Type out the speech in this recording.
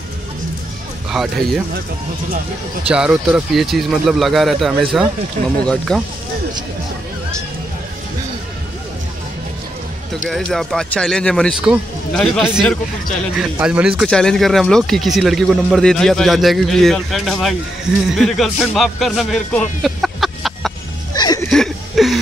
घाट है ये, चारों तरफ ये चीज़ मतलब लगा रहता है हमेशा नमो घाट का। तो गाइस आप आज चैलेंज है मनीष को। नहीं भाई, मेरे को कुछ चैलेंज नहीं। आज मनीष को चैलेंज कर रहे हैं हम लोग कि किसी लड़की को नंबर दे दिया तो जान जाएगा कि ये गर्लफ्रेंड है भाई, मेरी गर्लफ्रेंड माफ करना मेरे को।